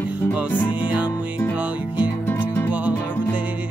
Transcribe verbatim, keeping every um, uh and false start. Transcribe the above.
Oh, Siam, we call you here, and to all our relations.